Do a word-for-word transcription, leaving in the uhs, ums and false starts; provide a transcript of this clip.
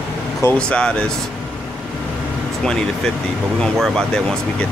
Cold side is twenty to fifty, but we're gonna worry about that once we get